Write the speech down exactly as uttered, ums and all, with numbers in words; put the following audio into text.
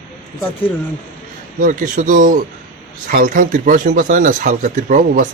Prarthi rwnani. Norok ki শুধু salthang Tripura sing bachanai na salka Tripura bo?